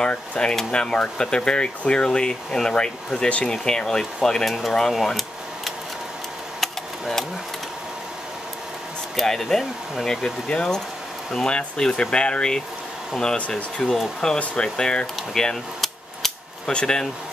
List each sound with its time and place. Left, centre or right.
0.0 s speech: left; by 5.2 s centre
6.6 s a sound: centre
9.1 s speech: centre
13.8 s speech: centre
14.4 s speech: centre
15.1 s a sound: centre
16.7 s speech: centre